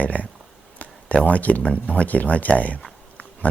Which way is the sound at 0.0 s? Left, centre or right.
Left.